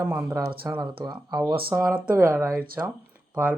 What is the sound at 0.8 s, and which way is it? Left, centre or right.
Speech, right.